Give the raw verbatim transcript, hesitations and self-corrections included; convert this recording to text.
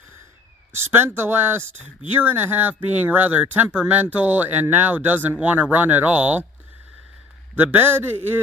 Spent the last year and a half being rather temperamental and now doesn't want to run at all. The bed is